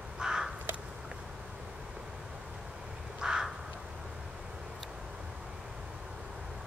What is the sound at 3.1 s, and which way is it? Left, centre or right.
Crow, centre.